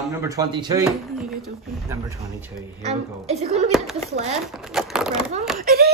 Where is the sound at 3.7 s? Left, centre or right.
Centre.